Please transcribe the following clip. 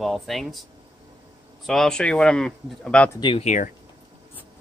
All things. So I'll show you what I'm about to do here.